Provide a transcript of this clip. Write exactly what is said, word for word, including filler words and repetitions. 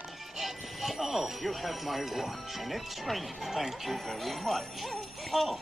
Oh, you have my watch, and it's ringing. Thank you very much. Oh.